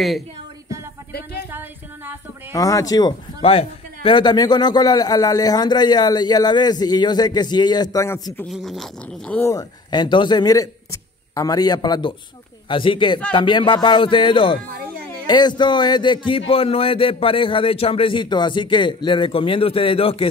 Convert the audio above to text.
Que ahorita la Fátima no estaba diciendo nada sobre eso. Ajá, chivo. Vaya. Pero también conozco a la Alejandra y a la Bessie. Y yo sé que si ellas están así, entonces, mire, amarilla para las dos. Okay. Así que también va para ustedes dos. Esto es de equipo, no es de pareja de chambrecito. Así que les recomiendo a ustedes dos que